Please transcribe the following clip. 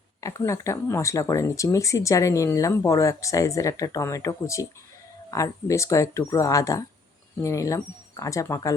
এখন একটা মশলা করে নিচ্ছি। মিক্সির জারে নিয়ে নিলাম বড় এক সাইজের একটা টমেটো কুচি আর বেশ কয়েক টুকরো আদা নিয়ে নিলাম, কাঁচা পাকা।